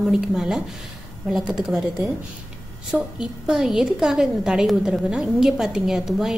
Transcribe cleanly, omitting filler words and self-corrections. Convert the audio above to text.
மணிக்கு மேலே வழக்கத்துக்கு வருது. ஸோ இப்போ எதுக்காக இந்த தடை உத்தரவுனா, இங்கே பார்த்தீங்க துபாயில்.